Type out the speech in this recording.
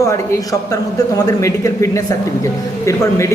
আর এই সপ্তাহের মধ্যে তোমাদের medical fitness certificate, এরপর।